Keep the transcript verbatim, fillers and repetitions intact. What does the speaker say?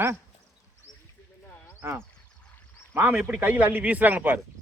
ஆ மாமா எப்படி கையில் அள்ளி வீசுறாங்கன்னு பாரு.